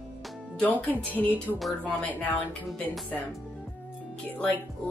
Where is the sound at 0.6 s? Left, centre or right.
Left.